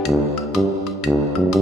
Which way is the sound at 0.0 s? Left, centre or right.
Centre.